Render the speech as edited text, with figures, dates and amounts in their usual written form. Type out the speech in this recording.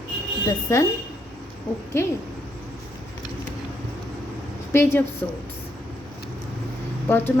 The Sun, okay. Page of Swords. Bottom.